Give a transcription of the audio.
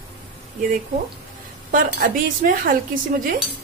ये देखो, पर अभी इसमें हल्की सी मुझे